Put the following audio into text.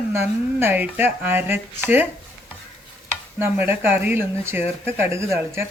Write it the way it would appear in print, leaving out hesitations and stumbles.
നന്നായിട്ട് അരച്ച് നമ്മുടെ കറിയിലൊന്ന് ചേർത്ത് കടുക് താളിച്ചാൽ.